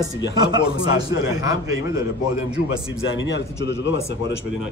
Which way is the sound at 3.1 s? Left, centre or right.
Left.